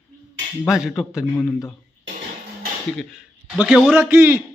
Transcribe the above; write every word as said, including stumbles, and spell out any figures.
भाजी टोपताना म्हणून दाव. ठीक आहे, बके उरा की.